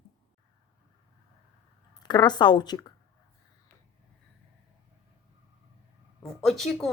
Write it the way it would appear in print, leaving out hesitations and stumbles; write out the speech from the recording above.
Красавчик. В очікуванні.